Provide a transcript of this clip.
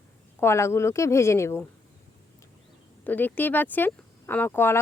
কলাগুলোকে ভেজে নেব। তো দেখতেই পাচ্ছেন আমার কলা।